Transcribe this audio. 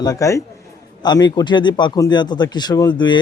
এলাকায়। আমি কটিয়াদি পাকুন্দিয়া তথা কিশোরগঞ্জ 2-এ।